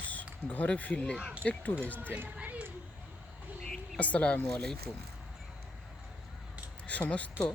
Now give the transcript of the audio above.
ঘরে ফিরলে একটু রেস্ট দেন। আসসালামু আলাইকুম। সমস্ত।